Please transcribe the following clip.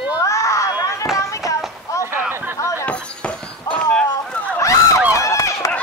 Wow, round and round we go. Oh, oh no. Oh.